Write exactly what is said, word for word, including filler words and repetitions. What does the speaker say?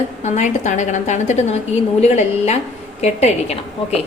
നന്നായിട്ട് തണുക്കണം. തണുത്തിട്ട് നമുക്ക് ഈ നൂലുകളെല്ലാം കെട്ടഴിക്കണം. ഓക്കെ.